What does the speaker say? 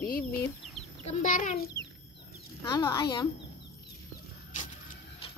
Bibir. Kembaran. Halo ayam.